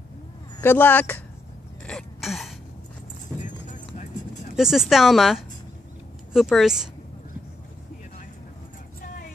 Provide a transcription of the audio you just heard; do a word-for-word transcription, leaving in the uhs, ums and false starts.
Good luck. This is Thelma Hooper's.